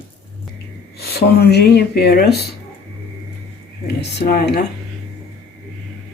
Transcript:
Sonuncuyu yapıyoruz. Şöyle sırayla.